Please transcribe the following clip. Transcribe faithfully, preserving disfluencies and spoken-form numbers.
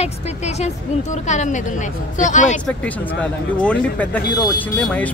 Expectations Guntur కారం మీద ఉన్నాయి. సో ఎక్కువ ఎక్స్పెక్టేషన్స్ కాదండి, ఓన్లీ పెద్ద హీరో వచ్చిందే మహేష్.